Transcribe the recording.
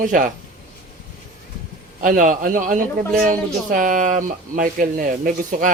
Mo siya? Anong problema mo doon sa Michael na yun? May gusto ka?